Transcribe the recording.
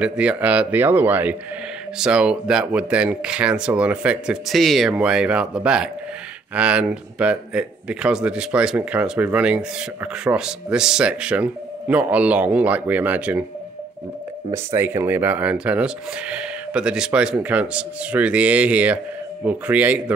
it the other way. So that would then cancel an effective TEM wave out the back. Because the displacement currents we're running across this section, not along like we imagine mistakenly about antennas, but the displacement currents through the air here will create the